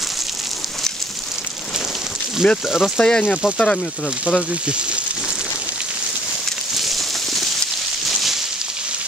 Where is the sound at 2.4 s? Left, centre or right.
Left.